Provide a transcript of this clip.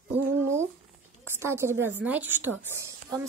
Лулу. Кстати, ребят, знаете что? Я вам